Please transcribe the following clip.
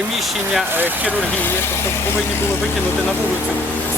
Приміщення хірургії, тобто повинні були викинути на вулицю.